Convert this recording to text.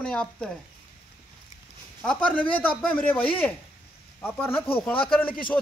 अपने आप तै। आपां नै वे दाबै मेरे भाई, आपां नै खोखला करण की सोच।